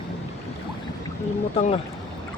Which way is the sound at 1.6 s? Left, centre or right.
Left.